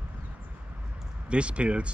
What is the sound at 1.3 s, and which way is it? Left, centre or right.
Speech, right.